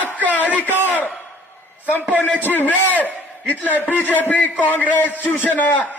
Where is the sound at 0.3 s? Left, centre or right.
Left.